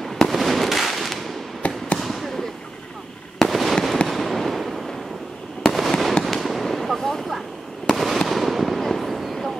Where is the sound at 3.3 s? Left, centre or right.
Centre.